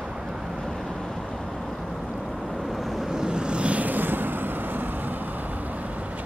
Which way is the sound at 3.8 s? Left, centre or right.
Right.